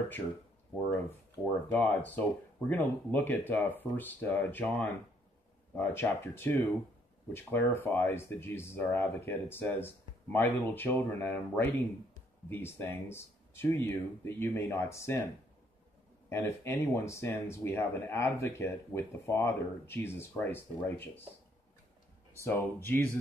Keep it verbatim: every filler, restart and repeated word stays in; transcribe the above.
Scripture or of or of God. So we're gonna look at uh, First uh, John uh, chapter two, which clarifies that Jesus is our advocate. It says, "My little children, I am writing these things to you that you may not sin. And if anyone sins, we have an advocate with the Father, Jesus Christ the righteous." So Jesus